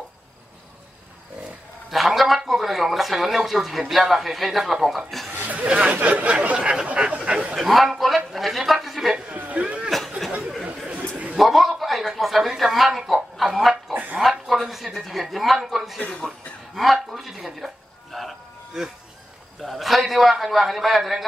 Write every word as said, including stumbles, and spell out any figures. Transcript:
Te xam nga mat koo gën a yomb, ndax sa yoon new ci yow jigéen bi, yàlla xëy xëy def la ponkal. Man ko nag da nga ciy participer. Booboo ëpp ay responsabilité. Man ko ak mat ko, mat ko la ñu séddee jigéen ji, man ko la ñu séddee góor gi. Mat ko lu ci jigéen ji def? Xëy di waaxañ waaxañ ba yàgg rek.